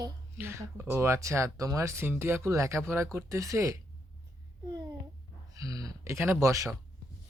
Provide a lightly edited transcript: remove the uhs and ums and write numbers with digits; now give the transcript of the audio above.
ও আচ্ছা, তোমার সিনথি আপু লেখাপড়া করতেছে। এখানে বসো।